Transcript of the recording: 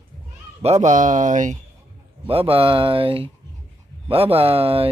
Bye bye. Bye bye. Bye bye.